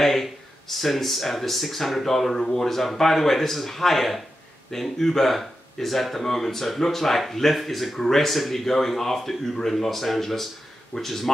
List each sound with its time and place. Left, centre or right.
0.0 s speech: centre
10.9 s speech: left